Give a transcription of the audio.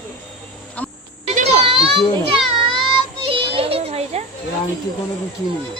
ভাইটা। আমি কি কোনো কিছু চিনি।